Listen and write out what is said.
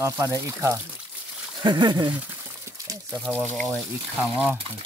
ပာ်ဒီးအ့ခါ, စီၤဖးဝါကအီၣ်ဝဲအ့ခါမး.